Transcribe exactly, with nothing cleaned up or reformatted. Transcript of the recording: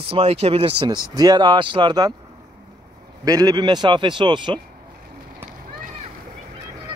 Kısma ekebilirsiniz. Diğer ağaçlardan belli bir mesafesi olsun.